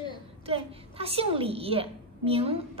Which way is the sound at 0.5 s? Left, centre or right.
Centre.